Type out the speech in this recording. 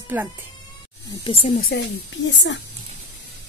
Trasplante. Empecemos a hacer la limpieza.